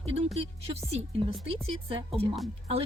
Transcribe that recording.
І думки, що всі інвестиції — це обман. Але